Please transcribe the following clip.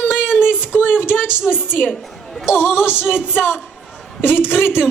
Низької вдячності оголошується відкритим.